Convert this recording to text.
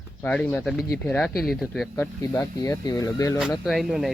વાડીમાં તો બીજી ફેર હાકી લીધું હતું, એક કટકી બાકી હતી, ઓલો બેલો નતો આવેલો ને.